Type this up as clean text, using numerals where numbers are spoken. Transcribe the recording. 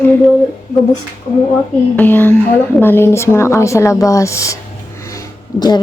Gabos kamo ate. Ayan, malinis muna kami sa labas.